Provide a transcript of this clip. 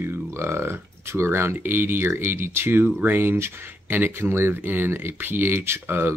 to around 80 or 82 range, and it can live in a pH of